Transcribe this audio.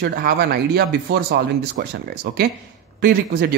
Should have an idea before solving this question, guys. Okay, prerequisite.